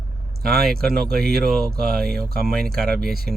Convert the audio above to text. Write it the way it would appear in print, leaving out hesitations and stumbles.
ఎక్కడనో ఒక హీరో ఒక అమ్మాయిని ఖరాబ్ చేసిండు.